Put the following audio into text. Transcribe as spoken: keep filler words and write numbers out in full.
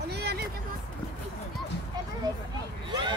Och nu är Lukas.